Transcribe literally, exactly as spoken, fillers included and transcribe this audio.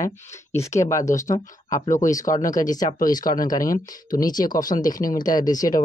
इसके बाद दोस्तों आप लोग को स्क्रॉल डाउन करें, जैसे आप लोग स्क्रॉल डाउन करेंगे तो नीचे एक ऑप्शन देखने को मिलता है रीसेट।